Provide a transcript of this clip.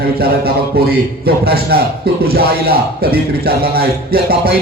विचारायचा बघ पोरी, जो प्रश्न तू तुझ्या आईला कधीच विचारला नाही. या.